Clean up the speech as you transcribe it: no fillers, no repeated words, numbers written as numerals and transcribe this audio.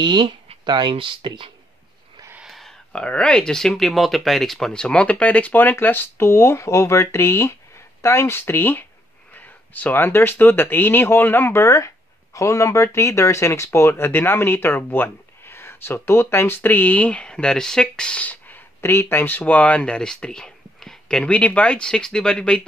Times 3. Alright, just simply multiply the exponent. So multiply the exponent, class, 2 over 3 times 3. So understood that any whole number 3, there is a denominator of 1. So 2 times 3, that is 6. 3 times 1, that is 3. Can we divide 6 divided by